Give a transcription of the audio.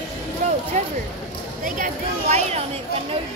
No, Trevor. They got the light on it, but no.